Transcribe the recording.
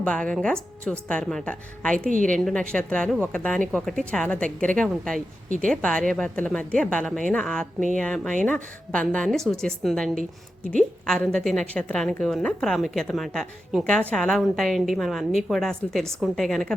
భాగంగా చూస్తారన్నమాట. అయితే ఈ రెండు నక్షత్రాలు ఒకదానికొకటి చాలా దగ్గరగా ఉంటాయి. ఇదే భార్యాభర్తల మధ్య బలమైన ఆత్మీయమైన బంధాన్ని సూచిస్తుందండి. ఇది అరుంధతి నక్షత్రానికి ఉన్న ప్రాముఖ్యత అన్నమాట. ఇంకా చాలా ఉంటాయండి, మనం అన్నీ కూడా అసలు తెలుసుకుంటే గనక.